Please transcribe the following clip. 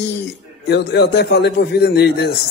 Eu até falei pro Vilaneide.